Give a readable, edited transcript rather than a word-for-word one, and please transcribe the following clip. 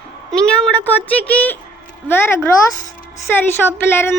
நீங்கள் உங்களோட கொச்சிக்கு வேறு க்ரோசரி ஷாப்பில் இருந்து.